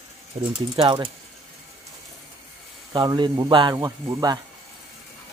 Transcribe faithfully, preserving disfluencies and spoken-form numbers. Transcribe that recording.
Và đường kính cao đây. Cao lên bốn mươi ba đúng không? bốn mươi ba.